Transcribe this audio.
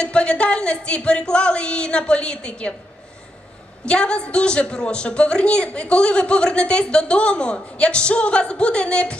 Відповідальності і переклали її на політиків. Я вас дуже прошу, коли ви повернетесь додому, якщо у вас буде необхідність,